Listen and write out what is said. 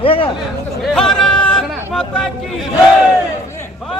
Bharat Mata Ki.